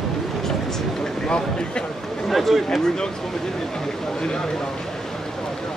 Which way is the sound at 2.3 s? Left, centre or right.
Centre.